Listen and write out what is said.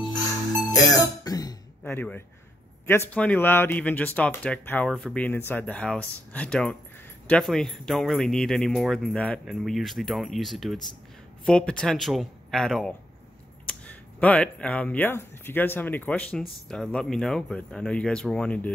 Yeah. Anyway, gets plenty loud even just off deck power for being inside the house. I definitely don't really need any more than that, and we usually don't use it to its full potential at all. But yeah, if you guys have any questions, let me know. But I know you guys were wanting to